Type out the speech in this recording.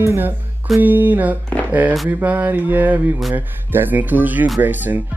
Clean up, clean up, everybody everywhere. That includes you, Grayson.